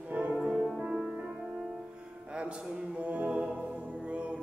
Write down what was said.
Tomorrow and tomorrow.